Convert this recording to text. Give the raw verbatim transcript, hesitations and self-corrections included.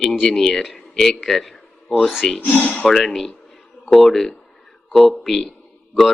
Engineer, acre, OC, colony, code, copy.